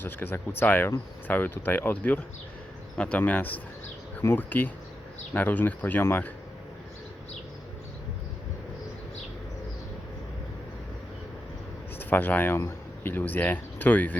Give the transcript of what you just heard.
Troszeczkę zakłócają cały tutaj odbiór, natomiast chmurki na różnych poziomach stwarzają iluzję trójwymiarową.